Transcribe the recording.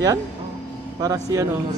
Yan? Para si ano?